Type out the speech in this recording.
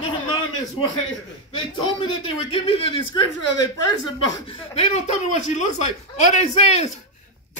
No mames, güey. They told me that they would give me the description of the person, but they don't tell me what she looks like. All they say is,